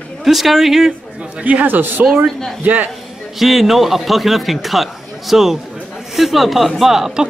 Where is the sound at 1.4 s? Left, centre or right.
Right.